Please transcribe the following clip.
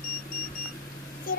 Si